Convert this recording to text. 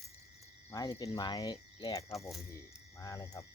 ไม้นี่เป็นไม้แรกครับผมที่มาเลยครับ